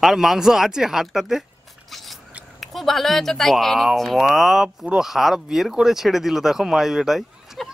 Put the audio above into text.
আর মাংস আছে হাড়টাতে? খুব ভালো হয়েছে, তাই খেয়ে নিচ্ছি। বাবা, পুরো হাড় বের করে ছেড়ে দিল দেখো মাই বেটাই।